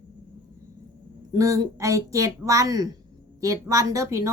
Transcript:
7 วัน 7 วันเด้อพี่น้อง